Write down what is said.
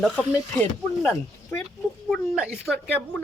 นะครับในเพจบุญนั่นเฟซบุ๊กบุญนั่นอินสตาแกรมบุญ